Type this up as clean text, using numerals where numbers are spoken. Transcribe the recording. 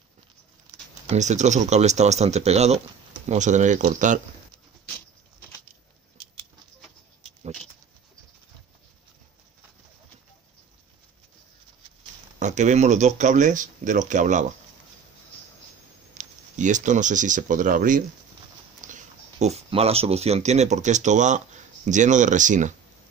En este trozo el cable está bastante pegado. Vamos a tener que cortar. Aquí vemos los dos cables de los que hablaba. Y esto no sé si se podrá abrir. Uf, mala solución tiene porque esto va lleno de resina.